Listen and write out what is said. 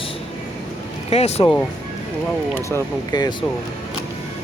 Keso. Wow, ang sarap ng keso.